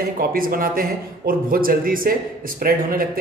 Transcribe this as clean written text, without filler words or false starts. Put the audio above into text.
हैं, कॉपीज बनाते हैं और बहुत जल्दी से स्प्रेड होने लगते हैं।